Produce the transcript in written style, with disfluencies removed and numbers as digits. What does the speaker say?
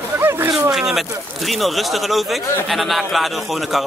Dus we gingen met 3-0 rusten, geloof ik. En daarna klaarden we gewoon een karre.